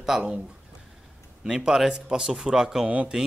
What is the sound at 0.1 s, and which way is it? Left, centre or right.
Speech, centre.